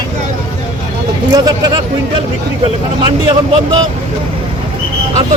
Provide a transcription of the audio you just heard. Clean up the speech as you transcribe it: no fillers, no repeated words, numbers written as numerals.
2000 টাকা কুইন্টাল বিক্রি করলে, কারণ মান্ডি এখন বন্ধ, আর তো।